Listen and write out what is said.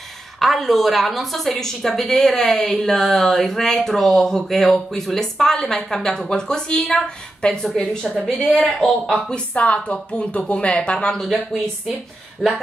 Allora, non so se riuscite a vedere il retro che ho qui sulle spalle, ma è cambiato qualcosina, penso che riusciate a vedere. Ho acquistato, appunto, come parlando di acquisti, la